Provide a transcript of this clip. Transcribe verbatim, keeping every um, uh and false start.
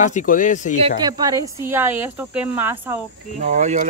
Plástico de ese, hija. ¿Qué, qué parecía esto? ¿Qué masa o qué? No, yo